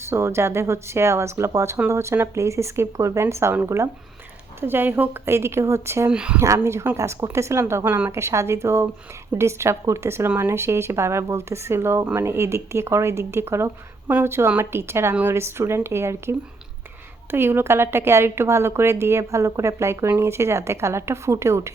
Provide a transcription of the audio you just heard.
So যাদের হচ্ছে আওয়াজগুলো পছন্দ হচ্ছে না, প্লিজ স্কিপ করবেন সাউন্ডগুলো। তো যাই হোক, এদিকে হচ্ছে আমি যখন কাজ করতেছিলাম তখন আমাকে সাজিদও ডিস্টার্ব করতেছিল, মানে সে এসে বারবার বলতেছিল মানে এদিক দিয়ে করো, এদিক দিয়ে করো, মনে হচ্ছে ও আমার টিচার, আমি ওর স্টুডেন্ট, এই আর কি। তো ইয়েলো কালারটাকে আর একটু ভালো করে দিয়ে ভালো করে অ্যাপ্লাই করে নিয়েছি যাতে কালারটা ফুটে ওঠে।